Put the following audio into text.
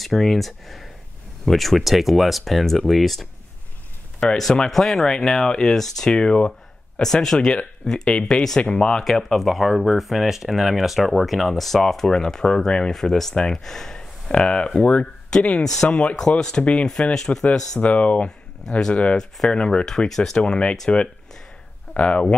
Screens, which would take less pins at least. All right, so my plan right now is to essentially get a basic mock-up of the hardware finished, and then I'm going to start working on the software and the programming for this thing. We're getting somewhat close to being finished with this, though there's a fair number of tweaks I still want to make to it.